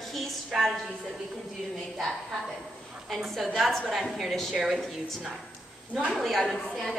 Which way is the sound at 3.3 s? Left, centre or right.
Centre.